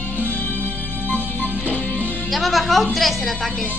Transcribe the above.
Ya me ha bajado 3 el ataque.